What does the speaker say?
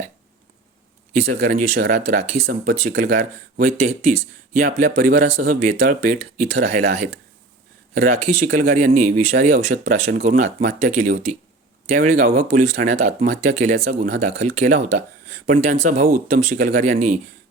इचलकरंजी शहरात राखी संपत शिकलगार वय 33 या आपल्या परिवारासह वेताळपेठ इथं राहायला आहेत. राखी शिकलगार यांनी विषारी औषध प्राशन करून आत्महत्या केली होती. त्यावेळी गावभाग पोलीस ठाण्यात आत्महत्या केल्याचा गुन्हा दाखल केला होता. पण त्यांचा भाऊ उत्तम शिकलगार यांनी.